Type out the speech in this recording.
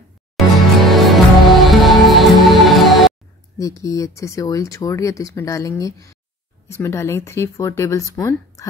देखिए ये अच्छे से ऑयल छोड़ रही है, तो इसमें डालेंगे 3-4 टेबल स्पून।